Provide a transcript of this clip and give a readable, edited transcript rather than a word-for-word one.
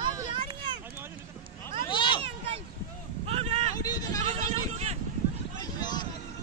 बुला रही है।